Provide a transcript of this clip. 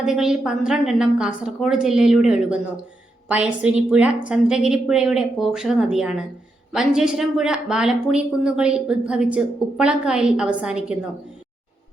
നദികളിൽ 12 എണ്ണം കാസർഗോഡ് ജില്ലയിലൂടെ ഒഴുകുന്നു. പയസ്വിനിപ്പുഴ ചന്ദ്രഗിരിപ്പുഴയുടെ പോഷകനദിയാണ്. മഞ്ചേശ്വരം പുഴ ബാലപ്പുണി കുന്നുകളിൽ ഉദ്ഭവിച്ച് ഉപ്പളക്കായലിൽ അവസാനിക്കുന്നു.